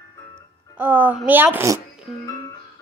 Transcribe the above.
Oh, meow.